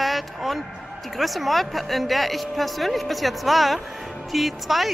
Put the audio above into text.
Und die größte Mall, in der ich persönlich bis jetzt war, die zwei